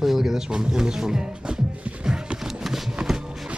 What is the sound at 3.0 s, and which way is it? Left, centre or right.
Music, centre.